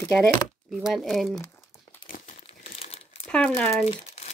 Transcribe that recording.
To get it, we went in Poundland.